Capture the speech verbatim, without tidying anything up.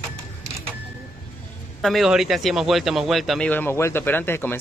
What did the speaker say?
Amigos, ahorita sí hemos vuelto, hemos vuelto, amigos, hemos vuelto, pero antes de comenzar.